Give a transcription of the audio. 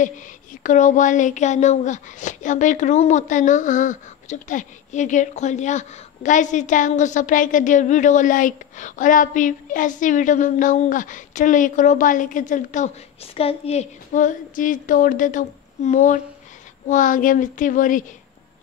ये क्रोबार लेके आना होगा। यहाँ पे एक रूम होता है ना, हाँ मुझे पता है। ये गेट खोल दिया। गाइस इस चैनल को सब्सक्राइब कर दिया और वीडियो को लाइक, और आप भी ऐसी वीडियो में बनाऊंगा। चलो ये क्रोबार लेके चलता हूँ, इसका ये वो चीज़ तोड़ देता हूँ। मोड़ वो आ गया मिस्त्री बोरी।